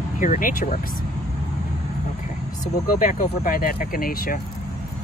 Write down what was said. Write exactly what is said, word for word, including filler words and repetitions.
Here at NatureWorks. Okay, so we'll go back over by that echinacea.